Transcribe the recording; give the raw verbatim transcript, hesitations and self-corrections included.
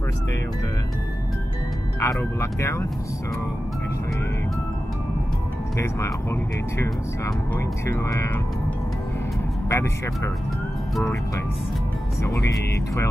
First day of the out of lockdown, so actually today's my holiday too. So I'm going to uh, Bad Shepherd Brewery place. It's only twelve.